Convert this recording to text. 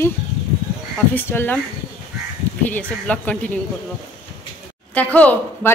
Office চললাম, ফিরে এসে ব্লগ কন্টিনিউ করবো। দেখো।